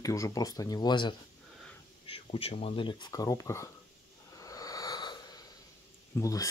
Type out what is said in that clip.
Уже просто не влазят. Еще куча моделек в коробках. Буду.